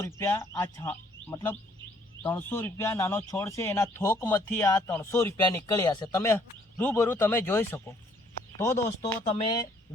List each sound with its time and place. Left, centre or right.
0.0 s a woman's voice: centre